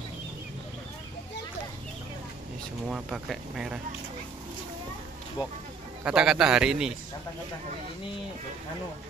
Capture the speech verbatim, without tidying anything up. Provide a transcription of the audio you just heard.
Ini semua pakai merah. Kata-kata hari ini. Kata-kata hari ini anu.